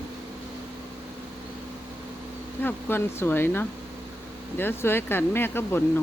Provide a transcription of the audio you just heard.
ชอบคนสวยเนาะ เดี๋ยวสวยกัดแม่ก็บ่นหนู